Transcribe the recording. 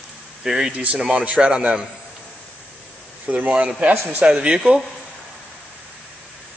Very decent amount of tread on them. Furthermore, on the passenger side of the vehicle,